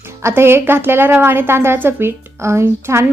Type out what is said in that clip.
आता हे घातलेला रवा आणि तांदळाचं पीठ छान.